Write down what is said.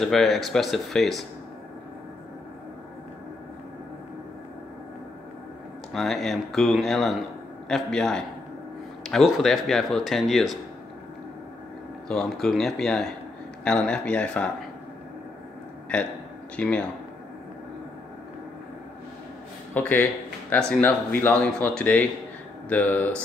A very expressive face. I am Cuong Allen, FBI. I worked for the FBI for 10 years. So I'm Cuong FBI, Allen FBI Phạm at Gmail. Okay, that's enough vlogging for today. The